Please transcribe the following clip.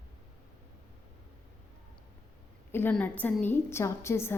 ఇలా నట్స్ అన్నీ చాప్ చేశాక.